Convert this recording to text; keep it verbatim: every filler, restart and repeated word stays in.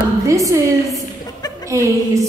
This is a